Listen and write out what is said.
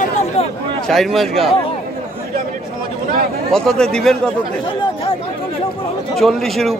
4 মাস গা। কততে দিবেন? কততে? 40-এর।